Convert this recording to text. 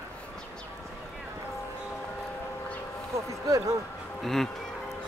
Coffee's good, huh? Mm-hmm.